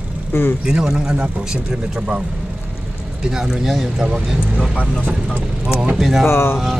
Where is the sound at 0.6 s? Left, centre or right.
Centre.